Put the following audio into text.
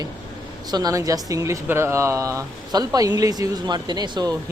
So ನನಗೆ ಜಾಸ್ತಿ English ಸ್ವಲ್ಪ ಇಂಗ್ಲೀಷ್ ಯೂಸ್ ಮಾಡ್ತೀನಿ. ಸೊ.